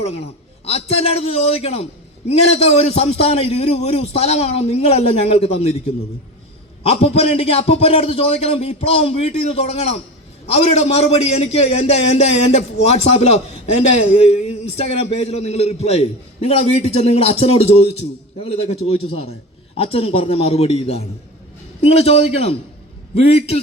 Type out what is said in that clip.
തുടങ്ങണം. അച്ഛന്റെ അടുത്ത് ചോദിക്കണം, ഇങ്ങനത്തെ ഒരു സംസ്ഥാനം ഒരു സ്ഥലമാണോ നിങ്ങളല്ല ഞങ്ങൾക്ക് തന്നിരിക്കുന്നത്? അപ്പൂപ്പനുണ്ടെങ്കിൽ അപ്പൂപ്പന്റെ അടുത്ത് ചോദിക്കണം. വിപ്ലവം വീട്ടിൽ നിന്ന് തുടങ്ങണം. അവരുടെ മറുപടി എനിക്ക് എന്റെ വാട്സാപ്പിലോ എന്റെ ഇൻസ്റ്റാഗ്രാം പേജിലോ നിങ്ങൾ റിപ്ലൈ ചെയ്യും. നിങ്ങളെ വീട്ടിൽ ചെന്ന് നിങ്ങളുടെ അച്ഛനോട് ചോദിച്ചു, ഞങ്ങളിതൊക്കെ ചോദിച്ചു സാറേ, അച്ഛൻ പറഞ്ഞ മറുപടി ഇതാണ്. നിങ്ങൾ ചോദിക്കണം വീട്ടിൽ.